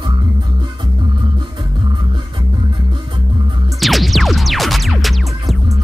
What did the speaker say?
(no speech)